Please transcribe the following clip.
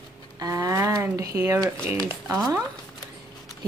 And here is a